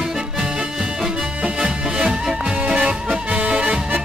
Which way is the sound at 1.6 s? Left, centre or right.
Right.